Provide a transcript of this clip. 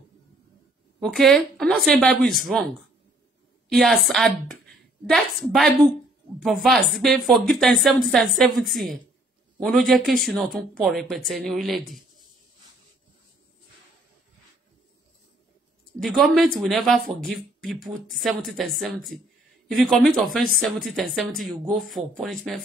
Okay? I'm not saying Bible is wrong. He has had that Bible verse pé forgive times 70 times 70 yẹn, wọn ló jẹ́ kéṣù náà tún pọ̀ rẹpẹtẹ ní orílẹ̀-èdè. The government will never forgive people 70 times 70. If you commit offense 70 times 70, you go for punishment.